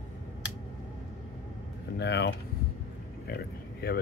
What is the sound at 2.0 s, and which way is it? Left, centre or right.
Speech, left.